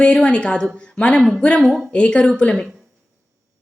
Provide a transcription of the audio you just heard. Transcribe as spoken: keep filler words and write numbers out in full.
వేరు అని కాదు, మన ముగ్గురము ఏకరూపులమే.